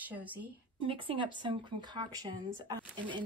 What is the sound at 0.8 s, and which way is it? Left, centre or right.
Speech, centre.